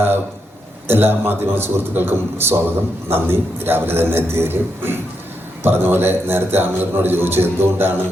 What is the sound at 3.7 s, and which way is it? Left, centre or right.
A man's voice, right.